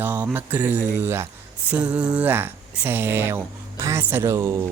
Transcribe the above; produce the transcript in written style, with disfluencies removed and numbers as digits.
ล้อมะเกลือ เสื้อ แซว ผ้าสโล